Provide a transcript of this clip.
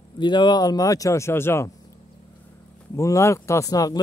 Video almaya çalışacağım. Bunlar kasnaklı.